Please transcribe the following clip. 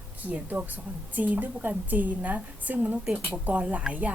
เขียนตัวอักษรจีนด้วยพู่กันจีนนะ ซึ่งมันต้องเตรียมอุปกรณ์หลายอย่าง